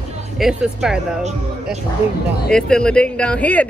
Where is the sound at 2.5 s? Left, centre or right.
Centre.